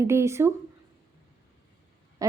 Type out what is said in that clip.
દઈશું.